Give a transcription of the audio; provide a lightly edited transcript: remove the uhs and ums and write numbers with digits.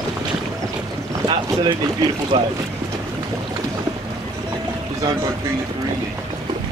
Absolutely beautiful boat. Designed by Pina Perini.